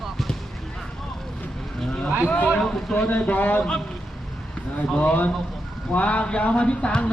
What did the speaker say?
คุณโตได้บอล ได้บอลวางยาวมาที่ตัง